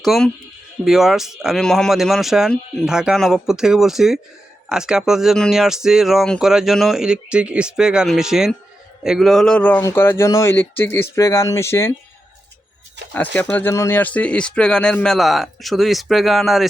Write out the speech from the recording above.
আলাইকুম ভিউয়ার্স, আমি মোহাম্মদ ইমান হোসেন, ঢাকা নবাবপুর থেকে বলছি। আজকে আপনাদের জন্য নিয়ে আসছি রং করার জন্য ইলেকট্রিক স্প্রে গান মেশিন। এগুলো হলো রং করার জন্য ইলেকট্রিক স্প্রে গান মেশিন। আজকে আপনাদের জন্য নিয়ে আসছি স্প্রে গানের মেলা। শুধু স্প্রে গান আর।